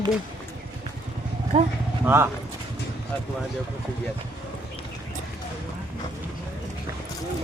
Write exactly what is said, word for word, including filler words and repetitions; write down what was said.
કા? હા, મહાદેવ પહોંચી ગયા.